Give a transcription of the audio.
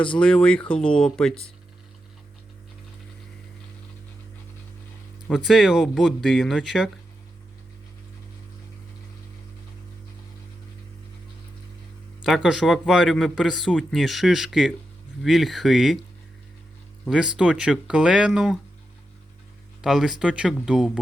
Боязливий хлопець. Оце його будиночок. Також в акваріумі присутні шишки вільхи, листочок клену та листочок дубу.